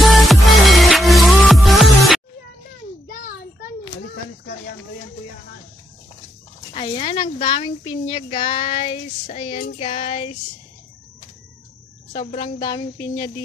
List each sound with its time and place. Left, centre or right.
0.0 s music: centre
6.7 s a woman's voice: left
12.1 s a woman's voice: left